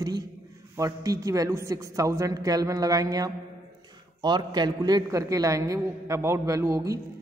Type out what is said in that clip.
और टी की value 6000 kelvin लगाएंगे आप और कैलकुलेट करके लाएंगे, वो अबाउट वैल्यू होगी।